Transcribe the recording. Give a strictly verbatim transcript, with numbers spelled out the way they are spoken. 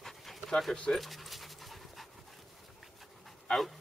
Atako, sit. Out.